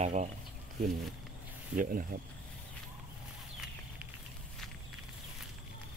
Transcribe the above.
ก็ขึ้น เยอะนะครับ